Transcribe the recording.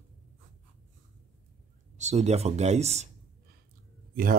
So therefore, guys, we have